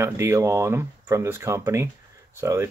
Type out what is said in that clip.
Deal on them from this company. So they